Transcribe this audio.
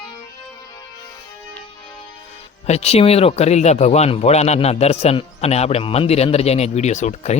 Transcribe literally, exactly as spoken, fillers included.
પછી મિત્રો, કરી લીધા ભગવાન ભોળાનાથના દર્શન અને આપણે મંદિર અંદર જઈને જ વિડીયો શૂટ કરી.